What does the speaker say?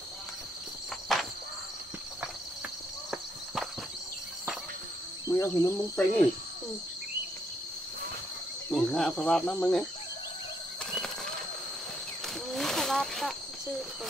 ꞌMứng au khửn ꞌmứng têng ꞌnị. Ừ. ꞌNị, ꞌnạ phá bát ꞌnớ ꞌmứng ꞌnị. Ừ, phá bát ꞌcọ, ꞌsứ.